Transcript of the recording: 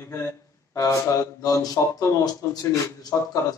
এখানে সপ্তম অষ্টম শ্রেণীর শতকরা।